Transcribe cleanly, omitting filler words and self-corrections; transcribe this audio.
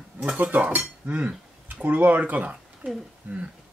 美味しかった。うん。これはあれかな。うん。うん。